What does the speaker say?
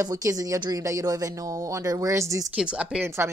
With kids in your dream that you don't even know, wonder where is these kids appearing from.